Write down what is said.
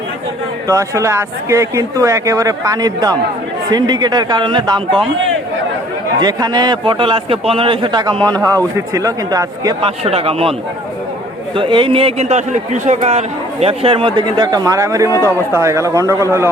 তো আসলে আজকে কিন্তু একেবারে পানির দাম, সিন্ডিকেটের কারণে দাম কম। যেখানে পটল আজকে 1500 টাকা মন হওয়া উচিত ছিল, কিন্তু আজকে 500 টাকা মন। তো এই নিয়ে কিন্তু আসলে কৃষক আর ব্যবসায়ের মধ্যে কিন্তু একটা মারামারির মতো অবস্থা হয়ে গেল, গন্ডগোল হলো।